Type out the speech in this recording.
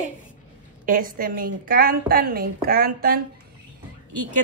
Me encantan, me encantan. Y que